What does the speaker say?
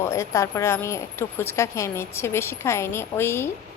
তারপরে আমি একটু ফুচকা খেয়ে নিচ্ছি, বেশি খাইনি, ওই।